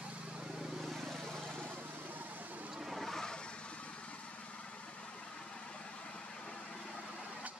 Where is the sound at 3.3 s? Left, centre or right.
Left.